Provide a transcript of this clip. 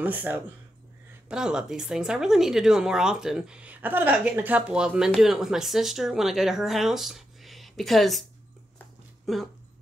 So, but I love these things. I really need to do them more often. I thought about getting a couple of them and doing it with my sister when I go to her house because, well,